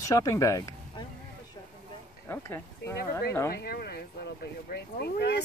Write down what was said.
Shopping bag. I don't have a shopping bag. Okay. So you never braided my hair when I was little, but you'll braid sweet Oh, yes.